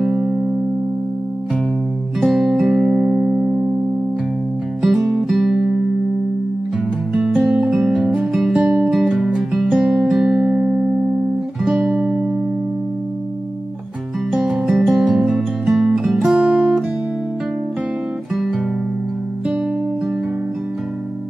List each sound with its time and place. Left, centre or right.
0.0 s music: centre
2.2 s music: centre
4.8 s music: centre
7.2 s guitar: centre
7.5 s music: centre
8.5 s music: centre
8.9 s music: centre
14.3 s music: centre
16.3 s music: centre
18.3 s guitar: centre